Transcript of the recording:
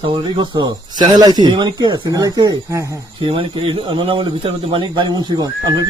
তারপর এই করছো চ্যানেল আইতি। সেই মানিককে চ্যানেল আইতে। হ্যাঁ হ্যাঁ। সেই মানিক, আমার নাম হলো বিচারপতি মানিক, বাড়ি মুন্সিগঞ্জ। আমরা।